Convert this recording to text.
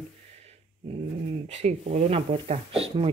Sí, como de una puerta. Es muy